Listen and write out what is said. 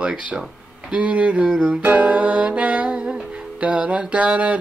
Like so.